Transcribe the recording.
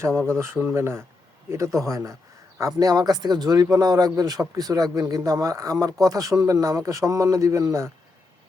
আমার কথা শুনবে না, এটা তো হয় না। আপনি আমার কাছ থেকে জরিমানাও রাখবেন, সব কিছু রাখবেন, কিন্তু আমার আমার কথা শুনবেন না, আমাকে সম্মানও দিবেন না।